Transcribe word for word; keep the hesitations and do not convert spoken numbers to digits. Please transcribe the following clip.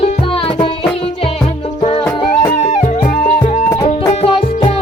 তারেই যেন পাই। এত কষ্ট।